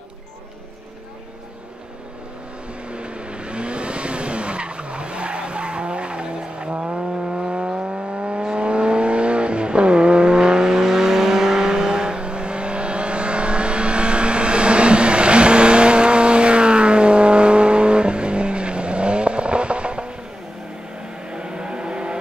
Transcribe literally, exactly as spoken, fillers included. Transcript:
(no speech)